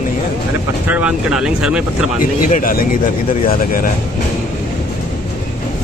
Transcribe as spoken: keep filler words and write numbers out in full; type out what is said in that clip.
नहीं है। अरे पत्थर बांध के डालेंगे, सर में पत्थर बांध देंगे। इधर डालेंगे, इधर इधर ज़्यादा गहरा है।